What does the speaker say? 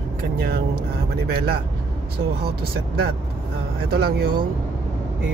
Kanyang manibela. So how to set that? Ito lang yung